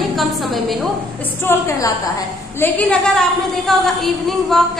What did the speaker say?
कम समय में हो, स्ट्रोल कहलाता है। लेकिन अगर आपने देखा होगा इवनिंग वॉक।